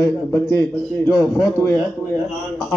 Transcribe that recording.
बच्चे जो फौत हुए हैं।